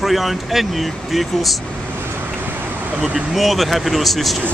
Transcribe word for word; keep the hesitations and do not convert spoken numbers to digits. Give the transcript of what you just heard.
Pre-owned and new vehicles, and we'll be more than happy to assist you.